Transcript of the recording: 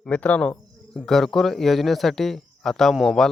मित्रांनो, घरकुल योजनेसाठी आता मोबाईल.